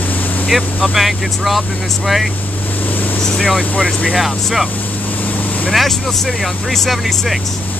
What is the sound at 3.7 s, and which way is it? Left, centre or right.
Speech, left.